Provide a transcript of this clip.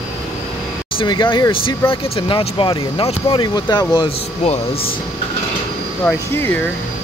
Next thing we got here is seat brackets and notch body. And notch body, what that was, was right here.